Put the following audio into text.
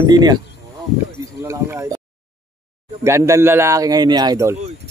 Hindi niya. Gandang lalaki ngayon ni Idol.